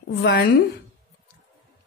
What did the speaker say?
1.